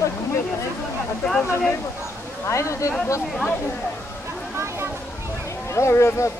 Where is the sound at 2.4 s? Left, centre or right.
Left.